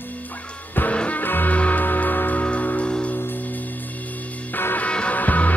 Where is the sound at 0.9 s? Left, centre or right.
Left.